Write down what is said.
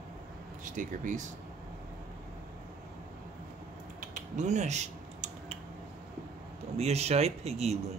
Sticker piece. Luna, don't be a shy piggy, Luna.